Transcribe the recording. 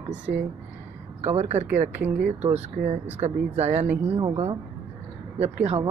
इसे कवर करके रखेंगे तो इसका बीज ज़ाया नहीं होगा, जबकि हवा।